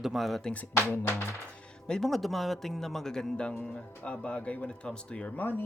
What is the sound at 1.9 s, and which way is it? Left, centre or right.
Speech, centre.